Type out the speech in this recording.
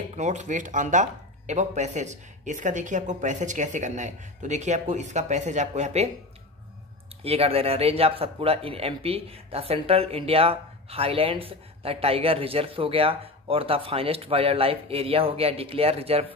Notes based on the above passage. इसका देखिए आपको पैसेज कैसे करना है, तो देखिए आपको इसका पैसेज आपको यहाँ पे ये कर देना है। Range of Satpura in MP, the central India highlands, the tiger reserve हो गया, और the finest wild life area हो गया, डिक्लेयर रिजर्व।